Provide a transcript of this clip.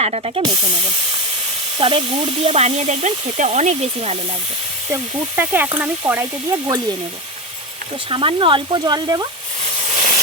আটাটাকে মেখে নেব। তবে গুড় দিয়ে বানিয়ে দেখবেন খেতে অনেক বেশি ভালো লাগবে। তো গুড়টাকে এখন আমি কড়াইতে দিয়ে গলিয়ে নেব। তো সামান্য অল্প জল দেব।